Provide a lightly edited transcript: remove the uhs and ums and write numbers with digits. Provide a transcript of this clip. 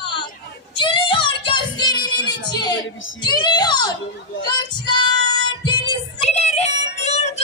Gülüyor gözlerinin içi. Gülüyor. Gökler, deniz, dilerim.